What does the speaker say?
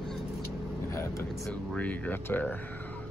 It happens. It's a rig right there.